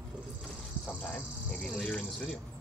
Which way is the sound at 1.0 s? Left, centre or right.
Centre.